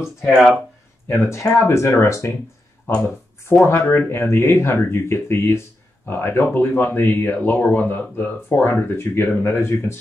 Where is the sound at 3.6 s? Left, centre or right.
Left.